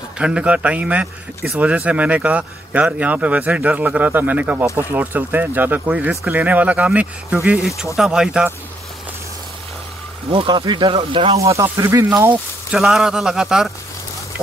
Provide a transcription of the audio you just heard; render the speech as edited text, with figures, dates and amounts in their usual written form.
ठंड का टाइम है, इस वजह से मैंने कहा यार यहाँ पे वैसे ही डर लग रहा था, मैंने कहा वापस लौट चलते हैं, ज़्यादा कोई रिस्क लेने वाला काम नहीं, क्योंकि एक छोटा भाई था वो काफ़ी डरा हुआ था, फिर भी नाव चला रहा था लगातार।